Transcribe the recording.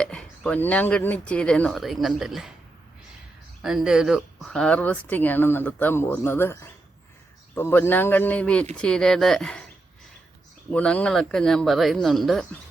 പൊന്നാങ്കണ്ണി ചീര എന്ന് പറയും, കണ്ടില്ലേ? അതിന്റെ ഒരു ഹാർവെസ്റ്റിംഗ് ആണ് നടത്താൻ പോകുന്നത്. അപ്പം പൊന്നാങ്കണ്ണി ചീരയുടെ ഗുണങ്ങളൊക്കെ ഞാൻ പറയുന്നുണ്ട്.